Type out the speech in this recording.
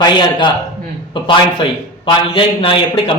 5 இருக்கா? இப்போ 0.5. இதை நான் எப்படி கம்மி